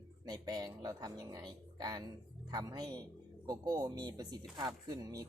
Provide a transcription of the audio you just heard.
ในแปลงเราทำยังไง การทำให้โกโก้มีประสิทธิภาพขึ้นมี